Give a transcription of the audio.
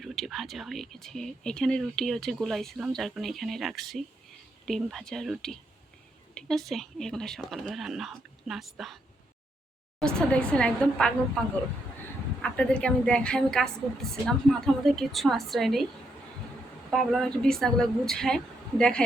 রুটি ভাজা হয়ে গেছে। এখানে রুটি হচ্ছে গুলাইছিলাম, যার কারণে এখানে রাখছি। ডিম ভাজা রুটি, ঠিক আছে? এগুলো সকালবেলা রান্না হবে, নাস্তা। অবস্থা দেখছেন, একদম পাগল পাগল। আপনাদেরকে আমি দেখাই, আমি কাজ করতেছিলাম, মাথা মাথায় কিচ্ছু আশ্রয় নেই। ভাবলাম একটু বিছনাগুলো গুছাই দেখাই।